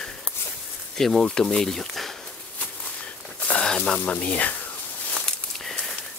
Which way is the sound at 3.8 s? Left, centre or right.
Left.